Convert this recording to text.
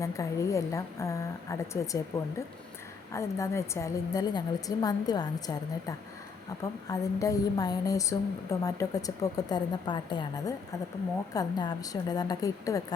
ഞാൻ കഴുകിയെല്ലാം അടച്ച് വെച്ചേപ്പുണ്ട്. അതെന്താണെന്ന് വെച്ചാൽ ഇന്നലെ ഞങ്ങൾ ഇച്ചിരി മന്തി വാങ്ങിച്ചായിരുന്നു കേട്ടോ. അപ്പം അതിന്റെ ഈ മയണൈസും ടൊമാറ്റോ കെച്ചപ്പും ഒക്കെ തരുന്ന പാട്ടയാണത്. അതപ്പം മോൾക്ക് അതിന്റെ ആവശ്യമുണ്ട്, ഏതാണ്ടൊക്കെ ഇട്ട് വെക്കാൻ.